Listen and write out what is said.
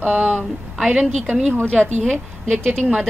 Iron की कमी हो जाती है लैक्टेटिंग मदर।